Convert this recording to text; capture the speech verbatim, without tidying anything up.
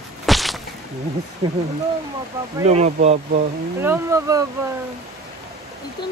Yes. Hello, mapapa. Hello, mapapa. Hello, mapapa. Ito.